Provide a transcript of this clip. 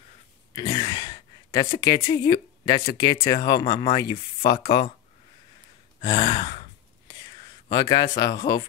That's a get to you. That's a get to help my mind, you fucker. Well, guys, I hope.